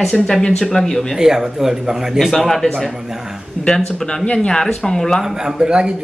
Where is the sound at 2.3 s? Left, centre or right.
Centre.